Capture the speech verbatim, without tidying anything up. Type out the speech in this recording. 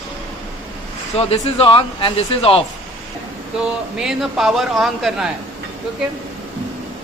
So this is on and this is off. तो main power on करना है, okay.